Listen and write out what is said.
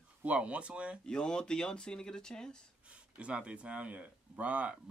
Who I want to win? You don't want the young team to get a chance? It's not their time yet. Bron.